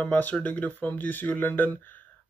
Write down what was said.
Master degree from GCU London.